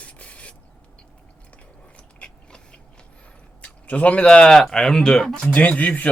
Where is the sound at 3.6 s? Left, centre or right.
Left; by 5.3 s centre.